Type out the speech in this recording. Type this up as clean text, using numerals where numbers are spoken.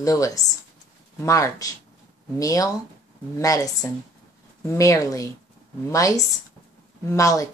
Louis, March, meal, medicine, merely, mice, molecule.